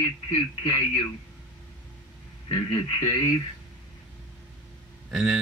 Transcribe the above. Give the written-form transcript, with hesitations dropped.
W2KU. Then hit save. And then